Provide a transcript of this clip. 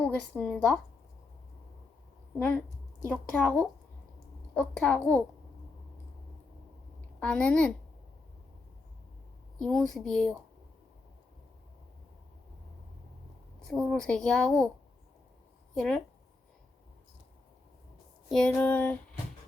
보겠습니다. 이렇게 하고 이렇게 하고 안에는 이 모습이에요. 세로로 3개 하고 얘를.